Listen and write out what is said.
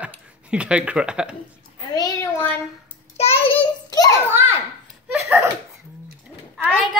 You got grass. I made one. That is good. One. I